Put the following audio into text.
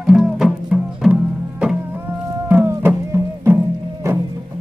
(no speech)